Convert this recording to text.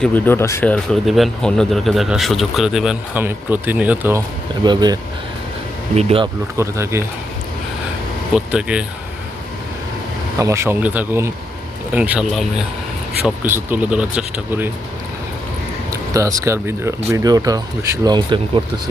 ভিডিওটা শেয়ার করে দিবেন, অন্যদেরকে দেখার সুযোগ করে দিবেন। আমি প্রতিনিয়ত এভাবে ভিডিও আপলোড করে থাকি। প্রত্যেকে আমার সঙ্গে থাকুন, ইনশাল্লাহ আমি সব কিছু তুলে ধরার চেষ্টা করি। তো আজকে আর ভিডিওটা বেশি লং টাইম করতেছি।